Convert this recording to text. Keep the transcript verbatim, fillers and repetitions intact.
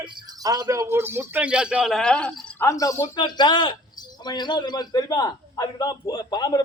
அத ஒரு முத்தம் கேட்டால அந்த முத்தத்தை அவன் என்ன தெரியுமா தெரியுமா? அதுக்குதான் பாமர.